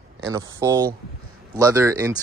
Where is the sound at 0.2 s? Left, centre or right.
Centre.